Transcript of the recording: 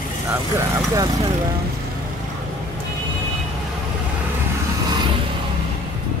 I'm gonna turn around.